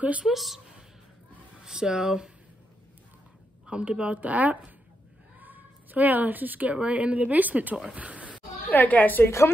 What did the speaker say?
Christmas. So, pumped about that. So yeah, let's just get right into the basement tour. Alright guys, so you come